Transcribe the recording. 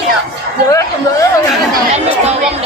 Boleh.